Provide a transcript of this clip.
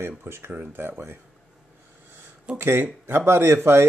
and push current that way. Okay, how about if I